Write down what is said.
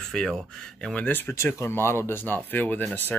Fill. And when this particular model does not fill within a certain